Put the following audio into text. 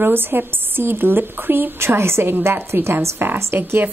Rosehip Seed Lip Cream. Try saying that 3 times fast. A gift.